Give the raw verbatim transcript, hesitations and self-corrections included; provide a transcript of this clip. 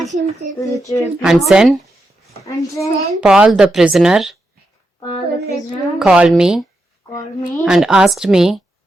To the tribune. And sent And sent Paul the prisoner Paul the prisoner called me called me and asked me.